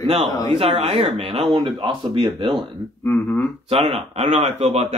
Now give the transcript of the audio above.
No, he's our Iron Man. I want him to also be a villain. Mm-hmm. So I don't know. I don't know how I feel about that.